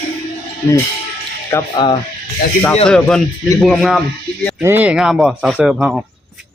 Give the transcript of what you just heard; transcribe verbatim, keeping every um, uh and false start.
นี่กับอ่าสาวเสิร์ฟเพิ่นมีผู้งามๆนี่งามบ่สาวเสิร์ฟเฮา